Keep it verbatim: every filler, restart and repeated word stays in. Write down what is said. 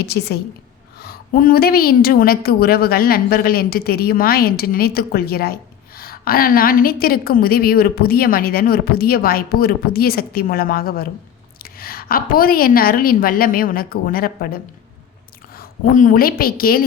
முயற்சி செய். உன் உதவி இன்று உனக்கு உறவுகள், நண்பர்கள் என்று தெரியுமா என்று நினைத்து கொள்கிறாய். ஆனால் நான் நினைத்திருக்கும் உதவி ஒரு புதிய மனிதன், ஒரு புதிய வாய்ப்பு, ஒரு புதிய சக்தி மூலமாக வரும். அப்போது என் அருளின் வல்லமை உனக்கு உணரப்படும். உன் உழைப்பை கேலி.